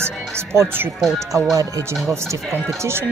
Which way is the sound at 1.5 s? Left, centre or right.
Right.